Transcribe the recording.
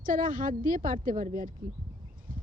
বাচ্চারা হাত দিয়ে পারতে পারবে আর কি।